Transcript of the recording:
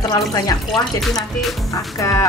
Terlalu banyak kuah, jadi nanti agak